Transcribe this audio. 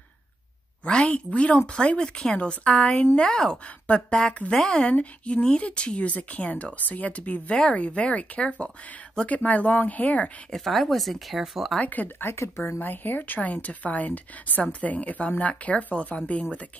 Right? We don't play with candles. I know. But back then, you needed to use a candle. So you had to be very, very careful. Look at my long hair. If I wasn't careful, I could burn my hair trying to find something if I'm not careful, if I'm being with a